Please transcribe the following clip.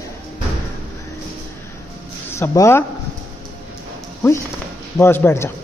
सबा बस बैठ जा।